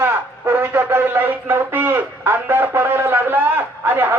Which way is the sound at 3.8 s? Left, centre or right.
Right.